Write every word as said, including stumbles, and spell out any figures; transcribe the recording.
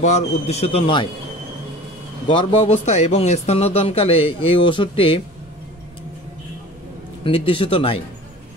ব্যবহার উদ্দেশ্য নয়। গর্ভ অবস্থা এবং স্তন্যদানকালে এই ওষুধটি নির্দেশিত নাই।